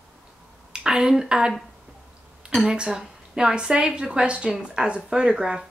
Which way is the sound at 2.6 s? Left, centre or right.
Centre.